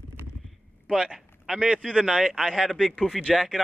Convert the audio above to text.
But I made it through the night. I had a big poofy jacket